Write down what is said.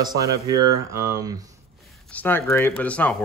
Line up here. It's not great, but it's not horrible.